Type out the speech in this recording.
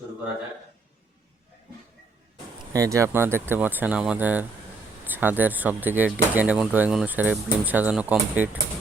শুরু করা যাক। এই যে আপনারা দেখতে পাচ্ছেন আমাদের ছাদের সব দিকে ডিজাইন এবং ড্রয়িং অনুসারে বিম সাজানো কমপ্লিট।